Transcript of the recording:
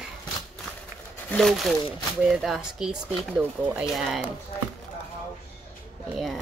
Logo with a Kate Spade logo. Ayan. Ayan.